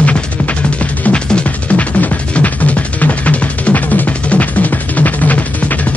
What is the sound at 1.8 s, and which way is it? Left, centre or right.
Music, left.